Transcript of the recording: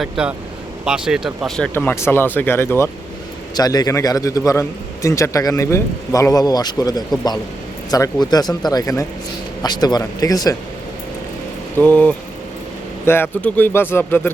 একটা পাশে, এটার পাশে একটা মাকসালা আছে গাড়ি দেওয়ার, চাইলে এখানে গাড়ি দিতে পারেন। 3-4 টাকা নেবে, ভালোভাবে ওয়াশ করে দেয়, খুব ভালো। যারা কুয়েতে আছেন তারা এখানে আসতে পারেন, ঠিক আছে। তো এতটুকুই বাস আপনাদের।